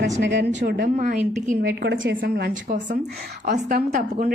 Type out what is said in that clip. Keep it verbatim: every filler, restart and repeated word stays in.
రచన గారిని చూడడం. మా ఇంటికి ఇన్వైట్ కూడా చేసాం లంచ్ కోసం. వస్తాము తప్పకుండా.